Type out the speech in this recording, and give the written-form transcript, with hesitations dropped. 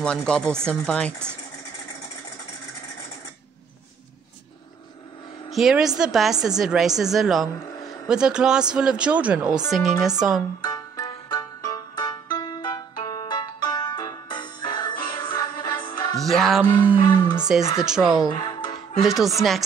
One gobblesome bite. Here is the bus as it races along, with a class full of children all singing a song. Yum, says the troll. Little snacks.